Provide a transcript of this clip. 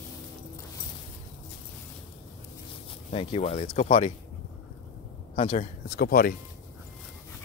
Thank you, Wiley. Let's go potty. Hunter, let's go potty.